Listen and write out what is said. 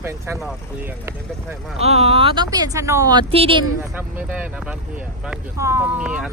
เป็นโฉนดเปลี่ยนเป็นต้องใช่มาก อ๋อ ต้องเปลี่ยนโฉนดที่ดิน ทำไม่ได้นะบ้านพี่อะบ้านหยุดต้องมี